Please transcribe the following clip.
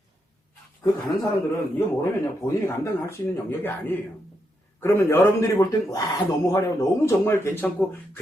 그 가는 사람들은 이거 모르면요, 본인이 감당할 수 있는 영역이 아니에요. 그러면 여러분들이 볼 땐 와, 너무 화려하고 너무 정말 괜찮고.